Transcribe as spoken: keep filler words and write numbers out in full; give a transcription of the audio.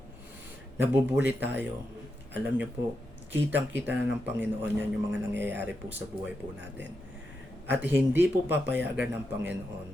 Nabubuli tayo. Alam niyo po, kitang-kita na ng Panginoon yan yung mga nangyayari po sa buhay po natin. At hindi po papayagan ng Panginoon.